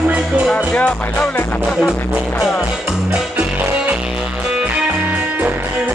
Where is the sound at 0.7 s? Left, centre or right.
Left.